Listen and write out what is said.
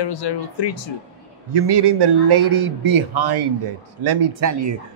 0032. You're meeting the lady behind it. Let me tell you.